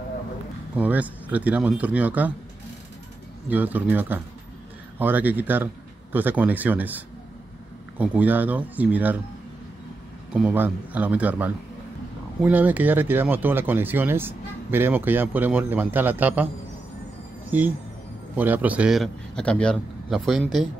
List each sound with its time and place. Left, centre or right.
0.7 s speech: centre
3.4 s speech: centre
8.0 s speech: centre
10.3 s speech: centre
17.5 s a man's voice: centre